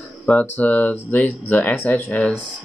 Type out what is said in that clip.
But the SHS.